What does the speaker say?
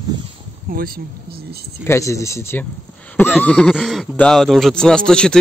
8 из 10. 5 из 10. Да, потому что цена 104.